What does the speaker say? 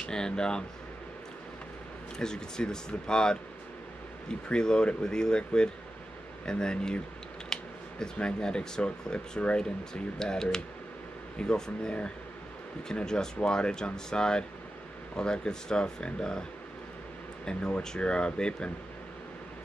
And as you can see, this is the pod. You preload it with eLiquid, and then it's magnetic, so it clips right into your battery. You go from there. You can adjust wattage on the side, all that good stuff, and know what you're vaping.